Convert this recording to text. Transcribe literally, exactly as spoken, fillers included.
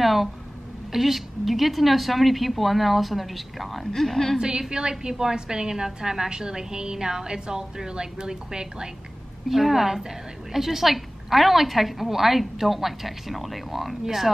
Know, I just you get to know so many people and then all of a sudden they're just gone. So. Mm-hmm. So you feel like people aren't spending enough time actually like hanging out. It's all through like really quick, like, or Yeah. what is it? Like, what do you It's just like I don't like text. Well, I don't like texting all day long. Yeah. So.